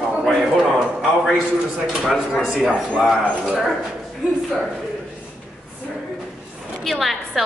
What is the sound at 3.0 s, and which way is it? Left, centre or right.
Speech, centre.